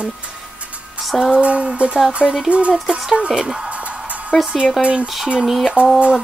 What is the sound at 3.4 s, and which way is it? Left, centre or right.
Speech, centre.